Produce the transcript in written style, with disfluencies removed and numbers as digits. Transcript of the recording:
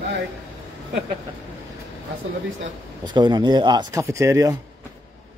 Bye. Hasta la vista. What's going on here? Ah, it's cafeteria.